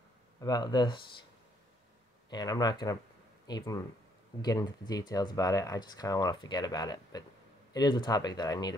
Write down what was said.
about this, and I'm not going to even get into the details about it. I just kind of want to forget about it, but it is a topic that I need to